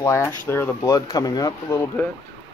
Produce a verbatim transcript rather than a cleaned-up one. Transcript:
Flash there, the blood coming up a little bit.